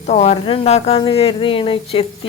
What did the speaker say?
തോരനുണ്ടാക്കാമെന്ന് കരുതിയാണ്. ചെത്തി.